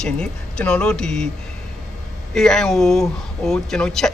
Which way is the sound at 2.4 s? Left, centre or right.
Centre.